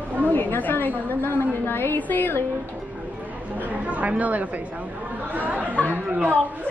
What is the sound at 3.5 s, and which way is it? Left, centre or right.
Speech, right.